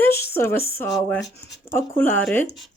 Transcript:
Też są wesołe. Okulary.